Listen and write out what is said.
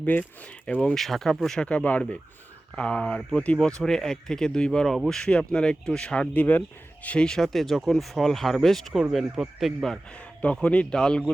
এবং শাখা প্রশাখা বাড়বে। আর প্রতি বছরে 1 থেকে 2 বার অবশ্যই আপনারা একটু সার দিবেন। সেই সাথে যখন ফল হারভেস্ট করবেন প্রত্যেকবার, তখনই ডালগুলো।